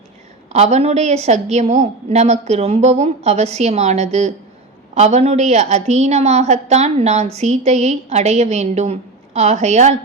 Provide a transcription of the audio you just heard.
அவனுடைய சக்கியமோ நமக்கு ரொம்பவும் அவசியமானது. அவனுடைய அதீனமாகத்தான் நான் சீதையை அடைய வேண்டும். ஆகையால்.